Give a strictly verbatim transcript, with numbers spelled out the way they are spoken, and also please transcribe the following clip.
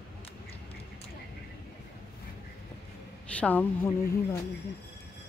शाम होने ही वाली है।